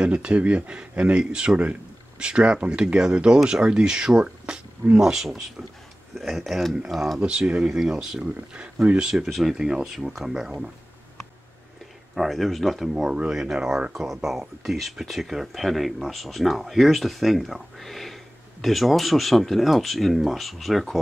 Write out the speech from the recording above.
And the tibia, and they sort of strap them together. Those are these short muscles. And let's see if anything else. Let me just see if there's anything else, and we'll come back. Hold on. All right, there was nothing more really in that article about these particular pennate muscles. Now, here's the thing, though. There's also something else in muscles. They're called